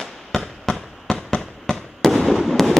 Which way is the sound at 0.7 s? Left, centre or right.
Centre.